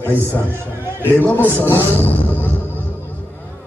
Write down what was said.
Ahí está. Le vamos a dar.